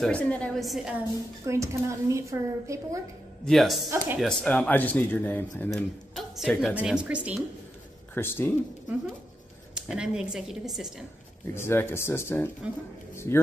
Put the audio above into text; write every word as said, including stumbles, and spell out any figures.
Person that I was um, going to come out and meet for paperwork? Yes. Okay. Yes. Um, I just need your name and then take Oh, certainly. My name's that to him. Christine. Christine? Mm-hmm. And I'm the executive assistant. Exec assistant. Mm-hmm. So you're